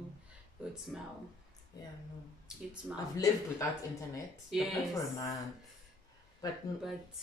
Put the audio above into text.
You would smell. Yeah, no. You'd smell. I've lived without internet, but not for a month. But